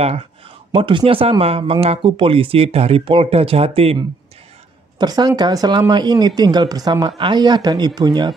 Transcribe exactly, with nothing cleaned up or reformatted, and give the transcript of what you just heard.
Modusnya sama, mengaku polisi dari Polda Jatim. Tersangka selama ini tinggal bersama ayah dan ibunya.